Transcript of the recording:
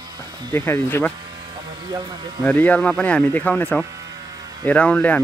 देखाइदिन्छु म। रियलमा पनि हामी देखाउनेछौँ। एराउन्डले हामी।